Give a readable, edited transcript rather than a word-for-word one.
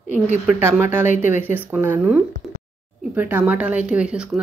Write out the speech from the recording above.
ఇంక ఇప్పుడు టమాటాలు అయితే వేసేసుకున్నాను. ఇప్పుడు టమాటాలు అయితే వేసేసుకున్నాను.